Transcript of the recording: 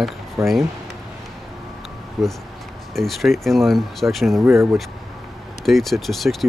Frame with a straight inline section in the rear, which dates it to 60.